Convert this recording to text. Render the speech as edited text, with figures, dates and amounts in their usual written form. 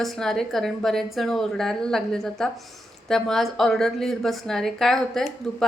बसणार आहे, कारण बरेच जण ओरडायला लागले जातात, त्यामुळे आज ऑर्डर लिहित बसणार आहे. काय होतंय, दुपार.